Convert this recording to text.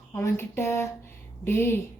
அவன்கிட்ட, டேய்.